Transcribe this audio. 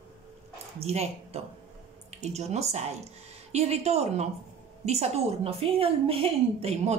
Diretto il giorno 6, il ritorno di Saturno finalmente in modo.